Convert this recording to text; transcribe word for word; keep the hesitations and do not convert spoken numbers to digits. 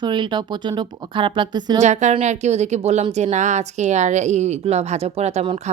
শরীরটাও প্রচন্ড খারাপ লাগতেছিল, যার কারণে আর কি ওদেরকে বললাম যে না, আজকে আর এইগুলো ভাজা পোড়া তেমন খাবো।